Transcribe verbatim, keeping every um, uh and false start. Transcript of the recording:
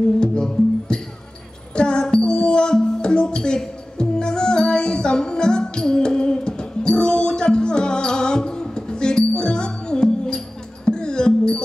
จากตัวลูกศิษย์ใน สำนัก ครูจะถามศิษย์รัก เรื่อง